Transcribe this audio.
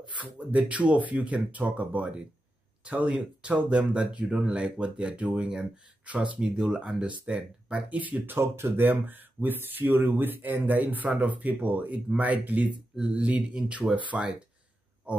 The two of you can talk about it. Tell them that you don't like what they are doing, and trust me, they'll understand. But if you talk to them with fury, with anger in front of people, it might lead into a fight.